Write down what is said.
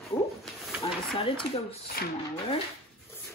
Ooh, I decided to go smaller.